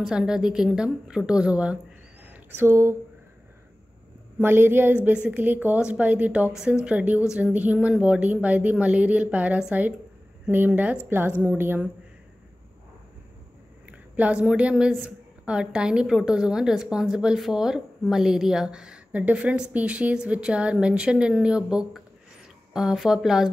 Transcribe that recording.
Under the kingdom Protozoa. So malaria is basically caused by the toxins produced in the human body by the malarial parasite named as Plasmodium. Plasmodium is a tiny protozoan responsible for malaria. The different species which are mentioned in your book for Plasmodium.